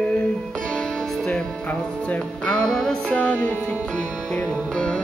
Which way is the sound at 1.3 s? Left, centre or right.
Left.